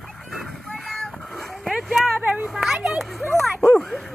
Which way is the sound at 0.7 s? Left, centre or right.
Centre.